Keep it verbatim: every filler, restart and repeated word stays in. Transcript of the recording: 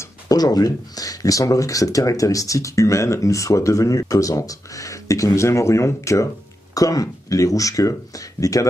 Aujourd'hui, il semblerait que cette caractéristique humaine nous soit devenue pesante, et que nous aimerions que, comme les rouge-queues, les cadavres